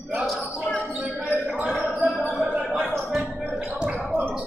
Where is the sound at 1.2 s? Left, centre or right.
Right.